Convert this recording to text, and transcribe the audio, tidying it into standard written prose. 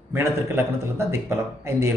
மீனத்திற்கு லக்னத்தில் இருந்தால் திக்பலம் 5 7.